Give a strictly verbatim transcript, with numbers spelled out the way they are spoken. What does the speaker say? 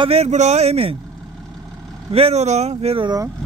Ver bura Emin. Ver ora, ver ora.